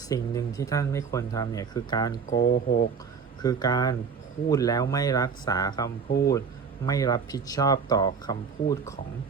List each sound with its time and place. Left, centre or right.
0.1 s speech: centre
6.1 s speech: left
6.8 s speech: centre